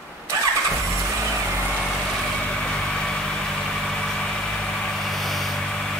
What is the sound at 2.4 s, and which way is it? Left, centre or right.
Vehicle, centre.